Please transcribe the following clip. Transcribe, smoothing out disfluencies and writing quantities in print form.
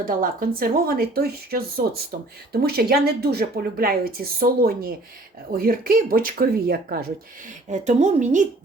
Додала консервований той, що з оцтом, тому що я не дуже полюбляю ці солоні огірки, бочкові, як кажуть. Тому мені.